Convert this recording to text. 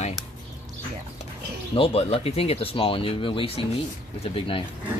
Knife. Yeah. No, but lucky thing get the small one. You've been wasting meat with a big knife.